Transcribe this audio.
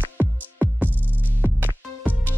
(no speech)